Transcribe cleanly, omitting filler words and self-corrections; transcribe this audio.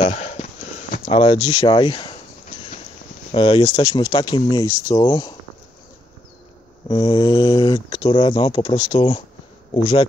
Ale dzisiaj jesteśmy w takim miejscu, które no po prostu urzekło.